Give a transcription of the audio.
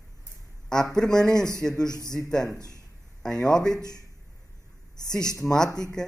À permanência dos visitantes em Óbidos, sistemática.